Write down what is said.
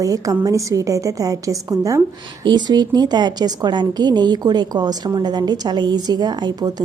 కమ్మని స్వీట్ అయితే తయారు చేసుకుందాం. ఈ స్వీట్ని తయారు చేసుకోవడానికి నెయ్యి కూడా ఎక్కువ అవసరం ఉండదండి, చాలా ఈజీగా అయిపోతుంది.